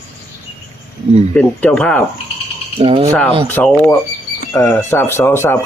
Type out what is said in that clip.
เป็นเจ้าภาพ สาบเสา สาบเสาสาบ